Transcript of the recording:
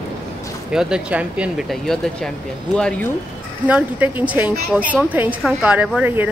You're the champion, beta. You're the champion. Who are you? Նոր գիտեք ինչ էինք խոսում, թե ինչքան կարևոր է։